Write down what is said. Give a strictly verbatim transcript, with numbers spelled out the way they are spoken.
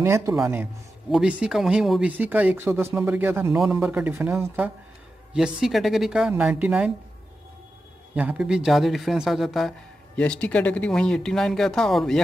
हैं तो लाने हैं। O B C का वहीं O B C का एक सौ दस नंबर गया था, नौ नंबर का डिफरेंस था। S C category का निन्यानवे, यहाँ पे भी ज़्यादा डिफरेंस आ जाता है। S T category वहीं नवासी गया था और।